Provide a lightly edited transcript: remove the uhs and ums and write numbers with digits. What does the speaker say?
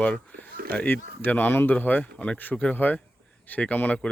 ঈদ যেন আনন্দের হয়, অনেক সুখের হয়, সেই কামনা করে।